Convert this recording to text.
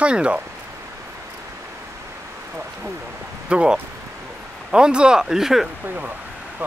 いんだ。どこ？あ、本当だ、いる。